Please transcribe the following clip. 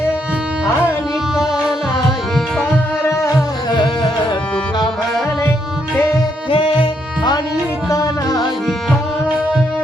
आणि नाही पार. तुका म्हणे तेथे आणि नाही पार.